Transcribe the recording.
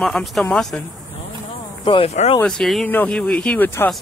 I'm still mossing. No, no. Bro, if Earl was here, you know he would toss.